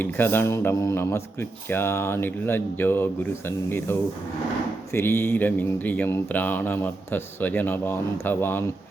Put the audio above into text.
దీర్ఘదండం నమస్కృత్య నిర్లజ్జో గురుసన్నిధౌ శరీరమింద్రియం ప్రాణమర్థస్వజనబాంధవాన్.